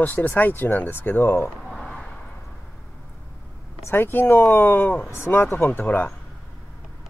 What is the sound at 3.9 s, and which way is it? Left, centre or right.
Speech, left.